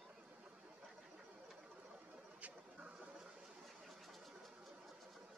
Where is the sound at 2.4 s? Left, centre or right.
Right.